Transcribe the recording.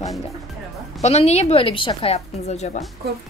Ben de. Merhaba. Bana niye böyle bir şaka yaptınız acaba?